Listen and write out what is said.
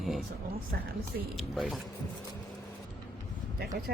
สองสามสี่ ใบ แต่ก็ใช้